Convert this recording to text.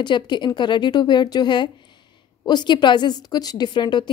जबकि इनका ready to where जो है उसकी प्राइसेस कुछ डिफरेंट होती।